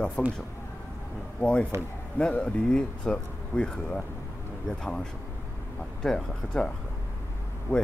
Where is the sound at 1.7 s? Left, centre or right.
Right.